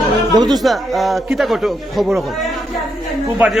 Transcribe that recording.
দেবতোষ দা, কিতা খবর এখন? খুব বাজে।